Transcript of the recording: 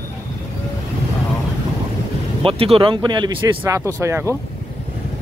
बत्तीको रङ पनि अलि विशेष रातो छ यहाँको।